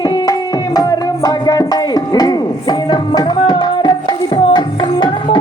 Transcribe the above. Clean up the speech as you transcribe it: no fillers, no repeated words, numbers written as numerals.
மருமகனை தினம் மனமார துதிப்போர்க்கு மனம்.